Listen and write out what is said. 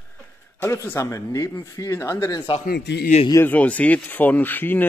Hallo zusammen, neben vielen anderen Sachen, die ihr hier so seht, von Schienen.